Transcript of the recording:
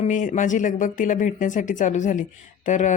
माझी लगबग तिला भेटण्यासाठी चालू झाली. तर.